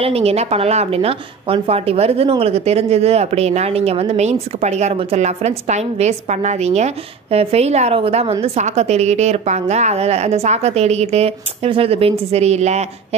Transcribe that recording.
நீங்கள் என்ன பண்ணலாம் அப்படின்னா 140 வருதுன்னு உங்களுக்கு தெரிஞ்சது அப்படின்னா நீங்கள் வந்து மெயின்ஸுக்கு படிக்க ஆரம்பிச்சிடலாம். Friends, time waste பண்ணாதீங்க. ஃபெயில் ஆகிறவங்க தான் வந்து சாக்கை தேடிக்கிட்டே இருப்பாங்க. அதில் அந்த சாக்கை தேடிக்கிட்டு எப்படி சொல்கிறது, பெஞ்சு சரியில்லை,